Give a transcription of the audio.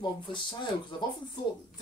One for sale, because I've often thought that